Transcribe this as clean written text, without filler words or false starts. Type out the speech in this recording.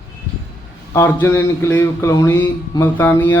Arjan enclave colony, Multania.